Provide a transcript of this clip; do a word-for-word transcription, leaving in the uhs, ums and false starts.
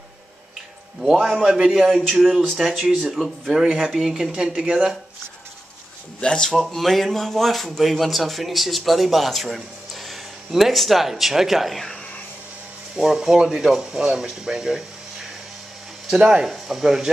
Why am I videoing two little statues that look very happy and content together? That's what me and my wife will be once I finish this bloody bathroom. Next stage, okay. Or a quality dog. Hello, Mister Banjo. Today, I've got a